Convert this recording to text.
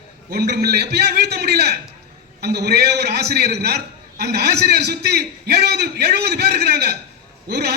ஒன்றும் இல்லை. அப்ப ஏன் வீழ்த்த முடியல? அங்க ஒரே ஒரு ஆசிரியர் இருக்கிறார். அந்த ஆசிரியர் சுத்தி 70 பேர் இருக்கிறாங்க. ஒரு